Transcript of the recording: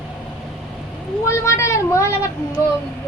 ওল মাটালের মাল আবার।